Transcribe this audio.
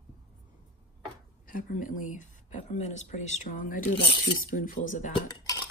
Peppermint leaf. Peppermint is pretty strong. I do about 2 spoonfuls of that.